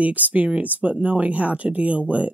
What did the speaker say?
The experience, but knowing how to deal with.